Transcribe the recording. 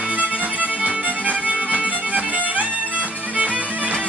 (no speech)